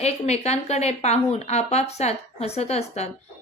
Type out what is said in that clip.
एकमेकांकडे पाहून आपापसात हसत असतात.